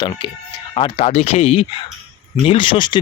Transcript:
আর তা দেখেই নীলষষ্ঠী।